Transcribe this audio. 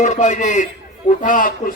पाहिजे. उठा.